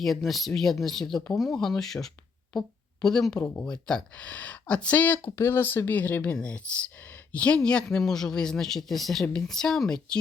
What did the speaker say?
В єдності допомога. Ну що ж, будемо пробувати. Так. А це я купила собі гребінець. Я ніяк не можу визначитися гребінцями. Ті,